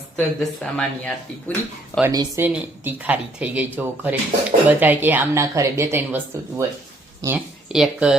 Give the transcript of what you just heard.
દશામાની આરતી પૂરી અને છે ને તીખારી થઈ ગઈ. જો ઘરે બધા કે આમના ઘરે બે ત્રણ વસ્તુ જ હોય, હે એક.